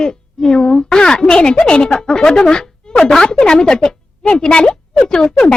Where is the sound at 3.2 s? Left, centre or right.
Left.